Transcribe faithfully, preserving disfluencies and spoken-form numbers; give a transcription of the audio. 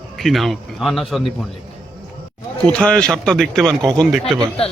কি নাম আপনার? আমার নাম সন্দীপ মল্লিক। কোথায় সাপটা দেখতে পান, কখন দেখতে পান?